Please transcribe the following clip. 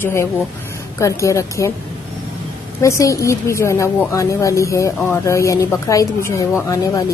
जो है वो करके रखें। वैसे ईद भी जो है ना वो आने वाली है और यानी बकरा ईद भी जो है वो आने वाली।